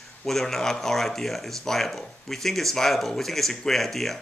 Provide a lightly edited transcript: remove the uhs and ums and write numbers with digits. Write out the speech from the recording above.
whether or not our idea is viable. We think it's viable. We think it's a great idea.